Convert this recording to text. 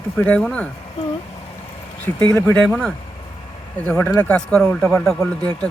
একটু পিটাইবো না? শিখতে গেলে পিটাইবো না? এই যে হোটেলে কাজ করো, উল্টা পাল্টা করলে দু একটা।